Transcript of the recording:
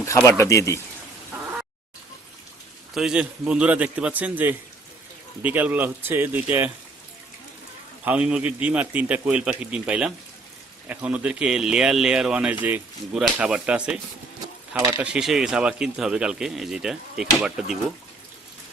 খাবারটা দিয়ে দিই। তো এই যে বন্ধুরা দেখতে পাচ্ছেন যে বিকালবেলা হচ্ছে দুইটা ফার্মি মুরগির ডিম আর তিনটা কোয়েল পাখির ডিম পাইলাম। এখন ওদেরকে লেয়ার লেয়ার ওয়ানের যে গুঁড়া খাবারটা আছে, খাবারটা শেষ হয়ে গেছে, আবার কিনতে হবে কালকে। এই যেটা, এই খাবারটা দিব।